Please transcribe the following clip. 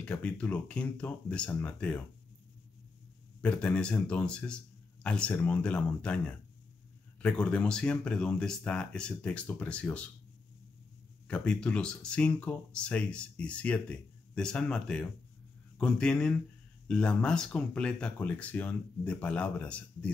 Capítulo quinto de San Mateo. Pertenece entonces al Sermón de la Montaña. Recordemos siempre dónde está ese texto precioso. Capítulos 5, 6 y 7 de San Mateo contienen la más completa colección de palabras.